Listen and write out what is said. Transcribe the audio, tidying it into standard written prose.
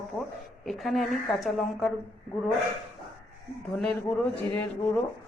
পর এখানে আমি কাঁচা লঙ্কার গুঁড়ো, ধনের গুঁড়ো, জিরের গুঁড়ো।